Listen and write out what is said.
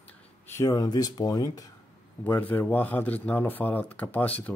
Here on this point, where the 100 nanofarad capacitor